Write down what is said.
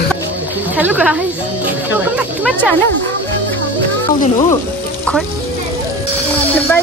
Hello guys, welcome back to my channel. आउँदैन हो खै।